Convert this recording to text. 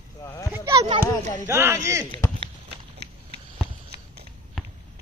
جا جی۔